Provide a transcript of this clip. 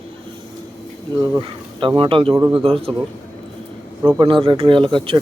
టమాటాలు చూడండి దోస్తులు, రూపాయిన్నర 2 రియాలకు వచ్చే.